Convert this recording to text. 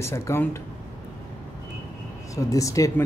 Account. So this statement.